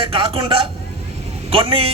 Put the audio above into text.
కాకుండా కొన్ని.